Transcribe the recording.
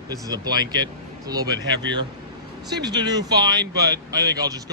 This is a blanket. It's a little bit heavier. Seems to do fine, but I think I'll just go.